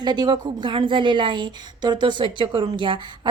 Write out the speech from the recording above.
दिवा खूप घाण झालेला आहे, तर तो स्वच्छ करून घ्या.